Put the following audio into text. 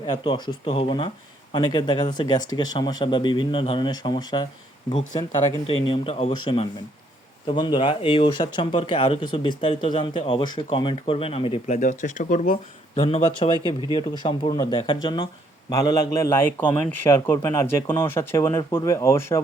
এত অসুস্থ হব না। অনেকের দেখা যাচ্ছে গ্যাস্ট্রিকের সমস্যা বা বিভিন্ন ধরনের সমস্যা ভুগছেন, তারা কিন্তু এই নিয়মটা অবশ্যই মানবেন। তো বন্ধুরা, এই ঔষধ সম্পর্কে আরও কিছু বিস্তারিত জানতে অবশ্যই কমেন্ট করবেন, আমি রিপ্লাই দেওয়ার চেষ্টা করব। ধন্যবাদ সবাইকে ভিডিওটুকু সম্পূর্ণ দেখার জন্য। ভালো লাগলে like, comment, share করবেন। আর যে কোনো ঔষধ সেবনের পূর্বে অবশ্যই।